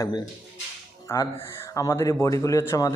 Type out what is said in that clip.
থাকবে। আর আমাদের এই বডিগুলি হচ্ছে আমাদের।